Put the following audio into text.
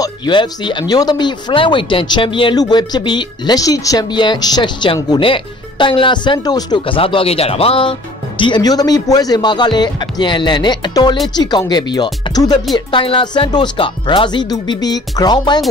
UFC အမျိုးသမီး Flyweight တန်ချန်ပီယံလုပွဲဖြစ်ပြီးလက်ရှိချန်ပီယံ Shevchenko နဲ့တိုင်လာဆန်တိုစ်တို့ကစားသွားခဲ့ကြတာပါ။ဒီအမျိုးသမီးပွဲစဉ်မှာကလည်းအပြန်အလှန်နဲ့အတော်လေးကြည့်ကောင်းခဲ့ပြီးတော့အထူးသဖြင့်တိုင်လာဆန်တိုစ်ကဘရာဇီးသူပီပီ ground ပိုင်းကို